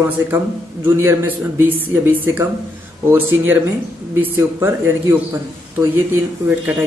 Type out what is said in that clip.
से कम, जूनियर में 20 या 20 से कम और सीनियर में 20 से ऊपर यानी कि ओपन। तो ये तीन वेट कैटेगरी।